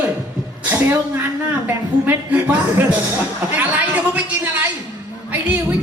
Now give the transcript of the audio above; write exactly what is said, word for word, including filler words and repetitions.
ไอเบลงานหน้าแบ่งกูเม็ดนึงวะ อะไรเดี๋ยวมึงไปกินอะไร ไอ้นี่วิ